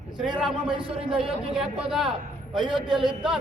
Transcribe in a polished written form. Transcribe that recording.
ಶ್ರೀರಾಮ ಮೈಸೂರಿಂದ ಅಯೋಧ್ಯೆಗೆ ಯಾಕೆ ಹೋದ? ಅಯೋಧ್ಯೆಯಲ್ಲಿ ಇದ್ದ.